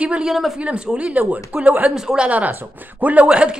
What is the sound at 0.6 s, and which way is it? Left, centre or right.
Speech, right.